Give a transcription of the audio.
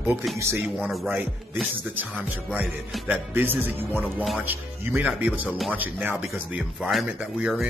Book that you say you want to write, this is the time to write it. That business that you want to launch, you may not be able to launch it now because of the environment that we are in.